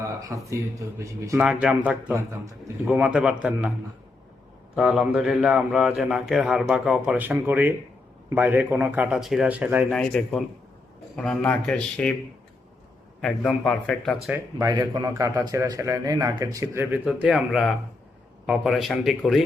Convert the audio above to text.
হাঁচি হইতো বেশি বেশি। নাক জাম থাকতো, নাক জাম থাকতো। ঘুমাতে পারতেন না। না। তো আলহামদুলিল্লাহ আমরা যে নাকের হাড় বাঁকা অপারেশন করি, বাইরে কোনো কাটা ছিঁড়া সেলাই নাই। দেখুন ওনার নাকের শেপ একদম পারফেক্ট আছে, বাইরে কোনো কাটা ছেঁড়া সেলাই নেই। নাকের ছিদ্রের ভিতর দিয়ে আমরা অপারেশনটি করি।